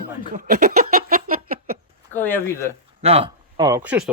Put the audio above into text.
Kogo ja widzę? No. O, Krzysztof.